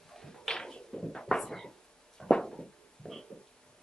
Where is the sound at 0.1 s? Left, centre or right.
Centre.